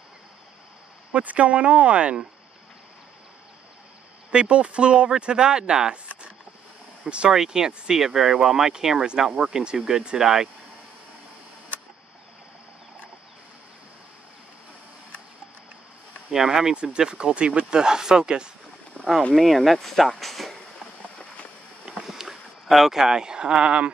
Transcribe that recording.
What's going on? They both flew over to that nest. I'm sorry you can't see it very well. My camera's not working too good today. Yeah, I'm having some difficulty with the focus. Oh man, that sucks. Okay.